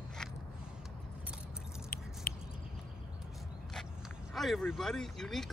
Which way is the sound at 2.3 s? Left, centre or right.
Left.